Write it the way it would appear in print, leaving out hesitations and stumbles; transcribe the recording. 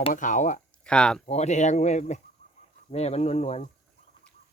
อกมาขาวอ่ะ ครับ พอแดงแม่มันนวลนวล